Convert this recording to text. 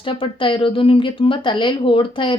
ಕಷ್ಟಪಡ್ತಾ ಇರೋದು, ನಿಮಗೆ ತುಂಬ ತಲೆಯಲ್ಲಿ ಓಡ್ತಾ.